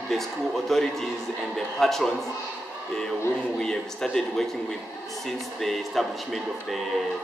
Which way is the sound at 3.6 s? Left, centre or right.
Centre.